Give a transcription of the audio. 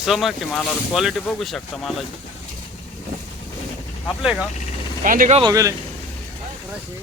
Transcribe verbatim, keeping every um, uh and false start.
चमक आहे मालाला, क्वालिटी बघू शकता मालाची. आपले का कांदे का भाव गेले?